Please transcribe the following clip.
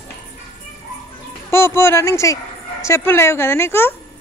పో పో, రన్నింగ్ చెయ్యి. చెప్పులు లేవు కదా నీకు.